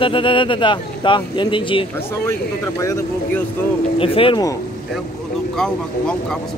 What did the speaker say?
Tá, já entendi. Mas só hoje que eu tô trabalhando porque eu estou... Enfermo? É, no carro, mal carro.